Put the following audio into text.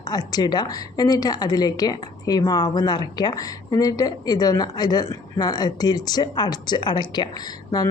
അച്ചിടുക. എന്നിട്ട് അതിലേക്ക് ഈ മാവ് നിറയ്ക്കുക. എന്നിട്ട് ഇത് തിരിച്ച് അടയ്ക്കുക.